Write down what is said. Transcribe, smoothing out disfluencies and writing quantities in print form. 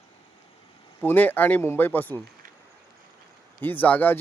पुणे आणि मुंबईपासून ही जागा.